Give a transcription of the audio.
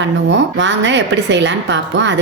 பண்ணுவோம். வாங்க எப்படி செய்யலான்னு பார்ப்போம்.